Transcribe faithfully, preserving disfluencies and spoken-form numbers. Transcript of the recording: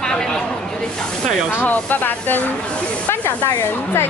然后爸爸跟班长大人在。